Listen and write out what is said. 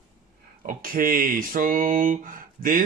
Okay, so this